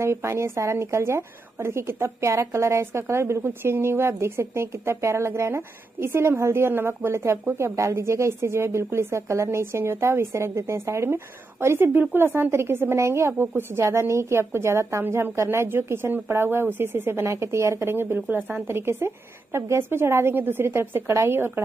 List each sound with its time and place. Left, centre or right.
0.0 s a woman's voice: right